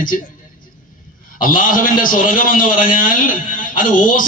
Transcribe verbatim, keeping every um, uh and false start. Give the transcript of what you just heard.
അള്ളാഹുവിന്റെ സ്വർഗമെന്ന് പറഞ്ഞാൽ അത് ഓസ്.